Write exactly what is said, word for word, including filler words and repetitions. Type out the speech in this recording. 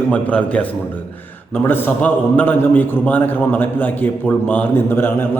അഭിപ്രായ വ്യത്യാസമുണ്ട്. നമ്മുടെ സഭ ഒന്നടങ്കം ഈ കുർബാന ക്രമം നടപ്പിലാക്കിയപ്പോൾ മാറി നിന്നവരാണ്.